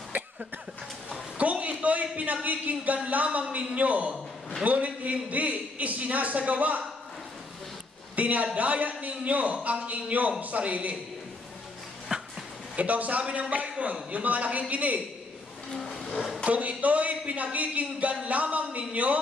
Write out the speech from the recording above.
Kung ito'y pinakikinggan lamang ninyo, ngunit hindi isinasagawa, dinadaya ninyo ang inyong sarili. Ito ang sabi ng Bible, yung mga nakikinig. Kung ito'y pinakikinggan lamang ninyo,